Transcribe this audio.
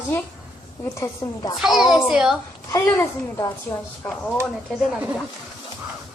다시 이게 됐습니다. 살려냈어요. 살려냈습니다. 지원 씨가. 네, 대단합니다.